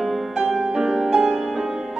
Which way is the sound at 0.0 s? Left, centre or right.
Centre.